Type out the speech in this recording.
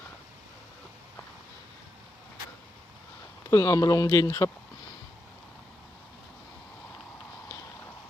เพิ่งเอามาลงดินครับ